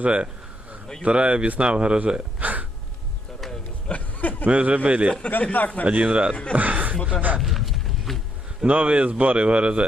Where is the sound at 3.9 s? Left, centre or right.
Left.